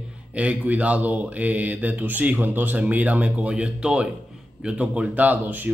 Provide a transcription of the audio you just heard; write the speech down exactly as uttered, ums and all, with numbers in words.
He cuidado eh, de tus hijos, entonces mírame como yo estoy. Yo estoy cortado. Si